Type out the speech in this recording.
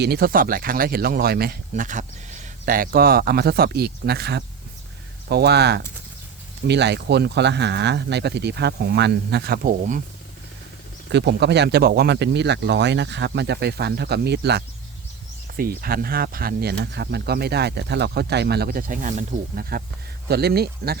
นี่ทดสอบหลายครั้งแล้วเห็นร่องรอยไหมนะครับ แต่ก็เอามาทดสอบอีกนะครับ เพราะว่า มีหลายคนคอรหาในประสิทธิภาพของมันนะครับผม คือผมก็พยายามจะบอกว่ามันเป็นมีดหลักร้อยนะครับ มันจะไปฟันเท่ากับมีดหลัก 4,000 5,000 เนี่ยนะครับ มันก็ไม่ได้ แต่ถ้าเราเข้าใจมันเราก็จะใช้งานมันถูกนะครับ ส่วนเล่มนี้นะ